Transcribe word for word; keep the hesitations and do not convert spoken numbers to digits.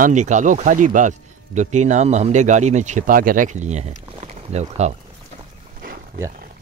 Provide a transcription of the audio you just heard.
आम निकालो खाली बस, दो तीन आम हमने गाड़ी में छिपा के रख लिए हैं, लो खाओ। या।